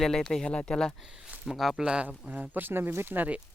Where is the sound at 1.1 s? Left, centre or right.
Centre.